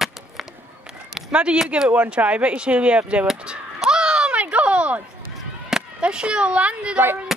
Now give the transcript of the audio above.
Maddie, you give it one try. I bet you she'll be able to do it. Oh my god! That should have landed already.